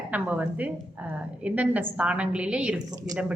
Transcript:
நம்ம வந்து எந்தெந்த ஸ்தானங்களிலே இருக்கும் இடம்.